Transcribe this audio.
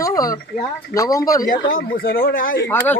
November August.